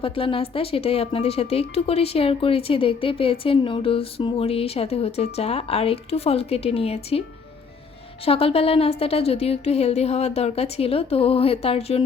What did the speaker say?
পাতলা নাস্তা, সেটাই আপনাদের সাথে একটু করে শেয়ার করেছি। দেখতে পেয়েছেন নুডলস, মুড়ি, সাথে হচ্ছে চা আর একটু ফল কেটে নিয়েছি। সকালবেলা নাস্তাটা যদিও একটু হেলদি হওয়ার দরকার ছিল, তো তার জন্য।